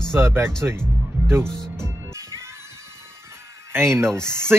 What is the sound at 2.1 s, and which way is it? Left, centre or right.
Music, right.